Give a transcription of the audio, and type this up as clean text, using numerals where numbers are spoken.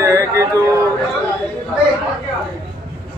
है कि जो।